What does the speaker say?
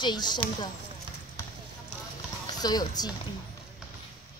这一生的所有际遇。